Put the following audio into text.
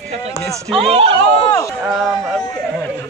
Yesterday. Oh! Okay.